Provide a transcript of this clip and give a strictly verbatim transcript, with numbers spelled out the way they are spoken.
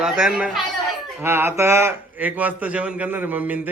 आता यांना हा आता एक वाजता जेवण करणार आहे मम्मी.